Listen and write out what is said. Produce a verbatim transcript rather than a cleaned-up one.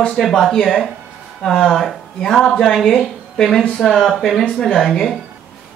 Step बाकी है। यहाँ आप जाएंगे पेमेंट्स पेमेंट्स में जाएंगे।